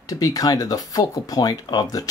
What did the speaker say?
to be kind of the focal point of the